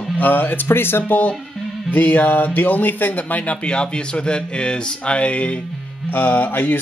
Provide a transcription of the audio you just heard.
It's pretty simple. The only thing that might not be obvious with it is I use